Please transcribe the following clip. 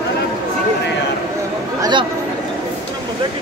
आ जाओ।